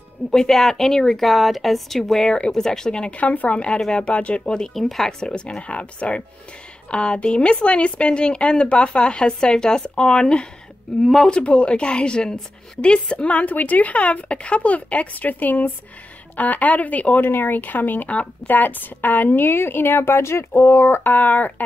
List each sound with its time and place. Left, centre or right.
0.3 s speech: centre
1.2 s speech: centre
3.0 s a woman's voice: left
4.7 s speech: centre
5.2 s a woman's voice: left
11.0 s speech: centre
11.2 s a woman's voice: left
17.2 s a woman's voice: left
21.0 s speech: left